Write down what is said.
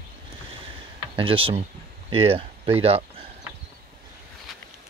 And just some, yeah, beat up.